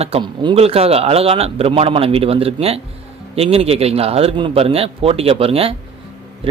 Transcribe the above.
வணக்கம். உங்களுக்காக அழகான பிரம்மாண்டமான வீடு வந்திருக்குங்க. எங்கேன்னு கேட்குறீங்களா? அதற்கு முன்னு பாருங்கள், போட்டிக்கா பாருங்கள்.